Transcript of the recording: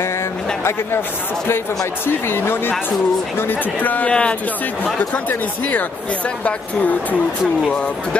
And I can now play it on my TV. No need to plug, no need to stick. The content is here. Sent back to.